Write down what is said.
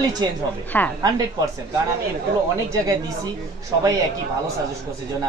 Change হবে। হ্যাঁ। 100%, কারণ আমি এগুলো অনেক জায়গায় দিছি, সবাই একই ভালো সাজেস্ট করছে যে না।